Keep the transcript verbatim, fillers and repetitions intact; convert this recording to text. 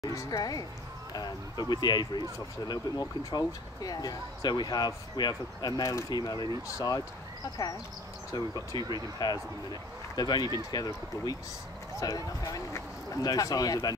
Great. Um, but with the aviary, it's obviously a little bit more controlled. Yeah. Yeah. So we have we have a, a male and female in each side. Okay. So we've got two breeding pairs at the minute. They've only been together a couple of weeks, so, So they're not going. No signs of any.